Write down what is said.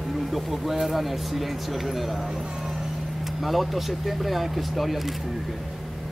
In un dopoguerra nel silenzio generale. Ma l'8 settembre è anche storia di fughe.